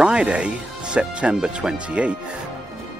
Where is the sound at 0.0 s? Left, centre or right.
Right.